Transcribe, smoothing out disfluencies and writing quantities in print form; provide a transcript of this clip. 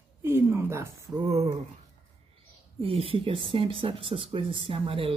E não dá flor. E fica sempre, sabe, essas coisas assim amarelas.